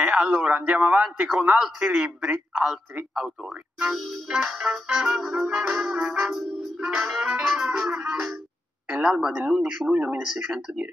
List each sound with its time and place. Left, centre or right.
0.0 s a man's voice: centre
4.5 s a man's voice: centre